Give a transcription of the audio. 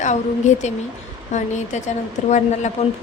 आवरून घेते मी आणि त्याच्यानंतर वरणाला पण.